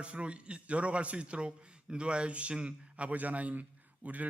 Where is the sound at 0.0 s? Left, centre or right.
Right.